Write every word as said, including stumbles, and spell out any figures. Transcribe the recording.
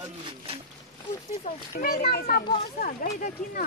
नाममा पाउँछ गएर किन?